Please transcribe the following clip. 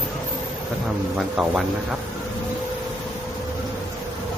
ก็ทำวันต่อวันนะครับ